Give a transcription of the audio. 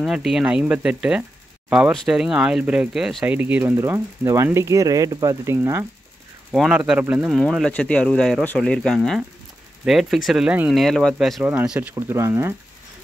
TN 58, power steering, oil brake, side gear வந்துடும். இந்த வண்டிக்கு ரேட்டு பார்த்துட்டிங்கன்னா ஓனர் தரப்புலேருந்து 3,60,000 ரூபா சொல்லியிருக்காங்க. ரேட் ஃபிக்ஸடு இல்லை, நீங்கள் நேரில் பார்த்து பேசுகிறத அனுசரித்து கொடுத்துருவாங்க.